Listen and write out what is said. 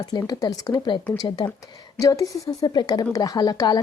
అసలేంటో తెలుసుకునే ప్రయత్నం చేద్దాం. జ్యోతిష శాస్త్ర ప్రకారం గ్రహాల కాలాన్ని